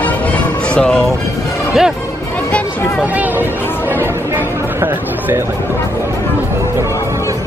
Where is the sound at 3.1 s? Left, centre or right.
Right.